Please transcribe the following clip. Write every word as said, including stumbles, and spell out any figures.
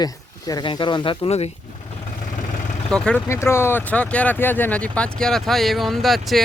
અત્યારે કંઈ કરવાનું થતું નથી. તો ખેડૂત મિત્રો, છ ક્યારા થયા છે ને હજી પાંચ ક્યારા થાય એવો અંદાજ છે.